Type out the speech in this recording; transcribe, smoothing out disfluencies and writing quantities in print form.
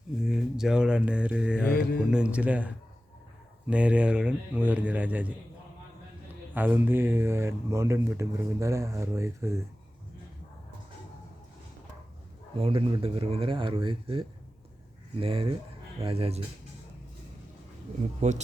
இது ஜவஹர்லால் நேரு அவரோட பொண்ணு இருந்துச்சுல, நேரு அவருடன் மூதறிஞர் ராஜாஜி. அது வந்து மவுண்டன் பட்டம் பிறந்தார அவர் ஒய்ஃபு. அது மவுண்டன் பட்டம் பிறந்தார அவர் ஒய்ஃபு நேரு ராஜாஜி. போச்சு.